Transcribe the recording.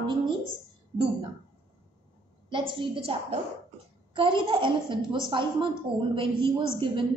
Means Dumna. Let's read the chapter. Curry the elephant was 5 months old when he was given